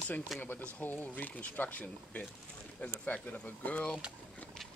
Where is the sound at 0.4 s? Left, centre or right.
Left.